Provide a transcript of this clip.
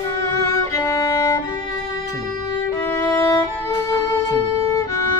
2, 2.